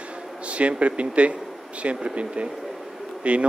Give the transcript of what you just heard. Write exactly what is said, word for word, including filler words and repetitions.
Siempre pinté, siempre pinté. Y no.